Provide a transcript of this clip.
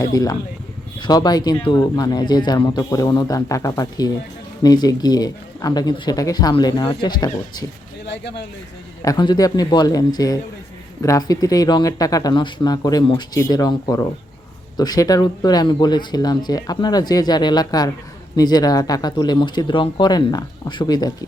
দিলাম। সবাই কিন্তু মানে যে যার মতো করে অনুদান টাকা পাঠিয়ে নিজে গিয়ে আমরা কিন্তু সেটাকে সামলে নেওয়ার চেষ্টা করছি। এখন যদি আপনি বলেন যে গ্রাফিতির এই রঙের টাকাটা নষ্ট না করে মসজিদে রং করো, তো সেটার উত্তরে আমি বলেছিলাম যে আপনারা যে যার এলাকার নিজেরা টাকা তুলে মসজিদ রং করেন না, অসুবিধা কী?